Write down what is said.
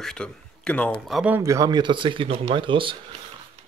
Möchte. Genau, aber wir haben hier tatsächlich noch ein weiteres.